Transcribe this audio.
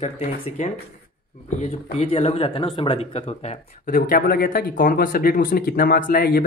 करते हैं एक सेकेंड, ये जो पेज अलग हो जाता है ना उसमें बड़ा दिक्कत होता है। तो देखो क्या बोला गया था कि कौन कौन सब्जेक्ट में उसने कितना मार्क्स लाया ये।